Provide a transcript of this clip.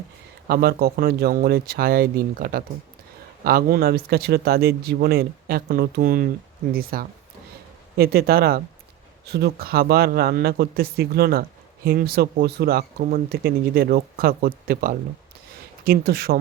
আবার কখনো জঙ্গলের ছায়ায় দিন কাটাতো। আগুন আবিষ্কার ছিল তাদের জীবনের এক নতুন দিশা। এতে তারা শুধু খাবার রান্না করতে শিখলো না, হিংস্র পশুর আক্রমণ থেকে নিজেদের রক্ষা করতে পারলো। কিন্তু।